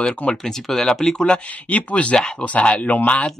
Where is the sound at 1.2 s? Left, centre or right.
Left.